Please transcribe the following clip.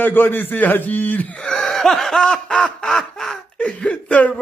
গণেশে হাজির। তারপর।